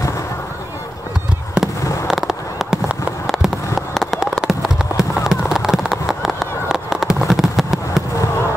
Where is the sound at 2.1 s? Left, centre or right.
Centre.